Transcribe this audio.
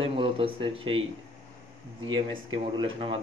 মূলত হচ্ছে সেই জিএমএসকে মডুলেশনের মাধ্যমে।